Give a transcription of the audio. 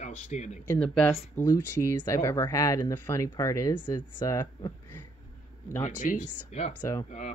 Outstanding. And the best blue cheese I've ever had. And the funny part is it's not cheese. Yeah. So.